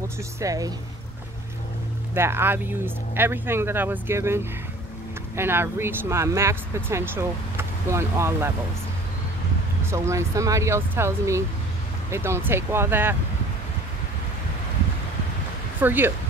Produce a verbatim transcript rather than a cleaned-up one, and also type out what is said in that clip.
To say that I've used everything that I was given and I reached my max potential on all levels. So when somebody else tells me it don't take all that, for you.